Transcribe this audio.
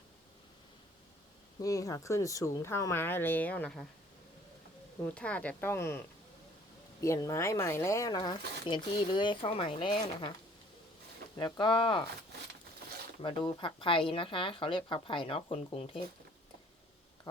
นี่ค่ะขึ้นสูงเท่าไม้แล้วนะคะ ดูท่าจะต้อง เปลี่ยนไม้ใหม่แล้วนะคะ เปลี่ยนที่เลื้อยเข้าใหม่แล้วนะคะ แล้วก็ มาดูผักไผ่นะคะ เขาเรียกผักไผ่เนาะคนกรุงเทพ